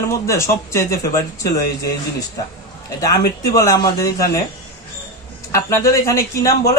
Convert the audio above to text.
মধ্যে সবচেয়ে ফেভারিট ছিল এই যে এই জিনিসটা, এটা আমিত্তি বলে আমাদের এখানে। আপনাদের এখানে কি নাম বলে?